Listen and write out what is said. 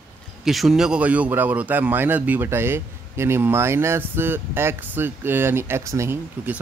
कि शून्यकों का योग बराबर होता है माइनस बी बटा ए, यानी माइनस एक्स, यानी एक्स नहीं क्योंकि।